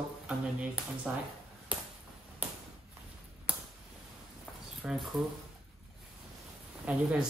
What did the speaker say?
Underneath inside. It's very cool. And you can